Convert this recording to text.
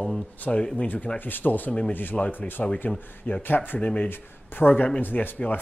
So it means we can actually store some images locally, so we can, you know, capture an image, program it into the SPI.